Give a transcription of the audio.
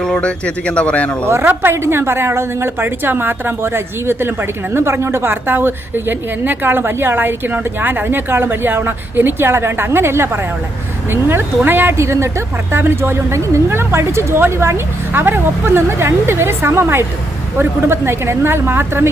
ചേച്ചിക്ക് എന്താ പറയാനുള്ളത്? ഉറപ്പായിട്ടും ഞാൻ പറയാനുള്ളത്, നിങ്ങൾ പഠിച്ചാൽ മാത്രം പോരാ, ജീവിതത്തിലും പഠിക്കണം എന്നും പറഞ്ഞുകൊണ്ട് ഭർത്താവ് എന്നെക്കാളും വലിയ ആളായിരിക്കണോണ്ട് ഞാൻ അതിനേക്കാളും വലിയ ആവണം, എനിക്കയാളെ വേണ്ട, അങ്ങനെയല്ല പറയാനുള്ളത്. നിങ്ങൾ തുണയായിട്ടിരുന്നിട്ട് ഭർത്താവിന് ജോലി ഉണ്ടെങ്കിൽ നിങ്ങളും പഠിച്ച് ജോലി വാങ്ങി അവരെ ഒപ്പം നിന്ന് രണ്ടുപേരെ സമമായിട്ട് ഒരു കുടുംബത്തെ നയിക്കണം. എന്നാൽ മാത്രമേ.